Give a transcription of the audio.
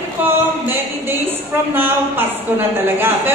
Po, many days from now, Pasko na talaga.